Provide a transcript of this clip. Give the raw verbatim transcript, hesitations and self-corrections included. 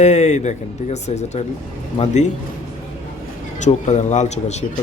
এই দেখেন, ঠিক আছে, যেটা মাদি, চোখটা দেন লাল চোখের শেপটা।